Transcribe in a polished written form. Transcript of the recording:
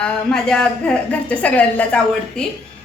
माझ्या घरच्या सगळ्यांनाच आवडती.